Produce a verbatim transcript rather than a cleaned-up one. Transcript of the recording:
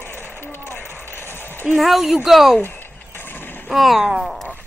Now you go. Aww.